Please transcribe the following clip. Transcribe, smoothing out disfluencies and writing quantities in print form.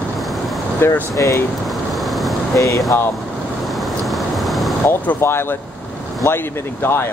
There's a ultraviolet light emitting diode.